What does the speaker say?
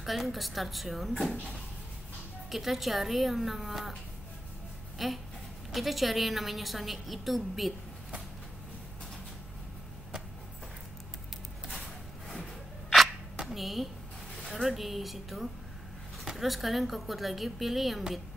Kalian ke start sound. Kita cari yang namanya soundnya itu beat. Nih, taruh di situ. Terus kalian ke code lagi, pilih yang beat.